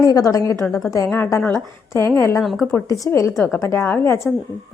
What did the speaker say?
പണിയൊക്കെ തുടങ്ങിയിട്ടുണ്ട്. അപ്പോൾ തേങ്ങ ആട്ടാനുള്ള തേങ്ങയെല്ലാം നമുക്ക് പൊട്ടിച്ച് വെയിലത്ത് വെക്കാം. അപ്പം രാവിലെ അച്ഛൻ